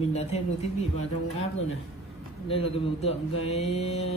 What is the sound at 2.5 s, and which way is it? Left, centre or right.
Speech, centre.